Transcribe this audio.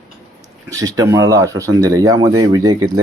शिष्टमंडळाला आश्वासन दिले. यामध्ये विजय केतले.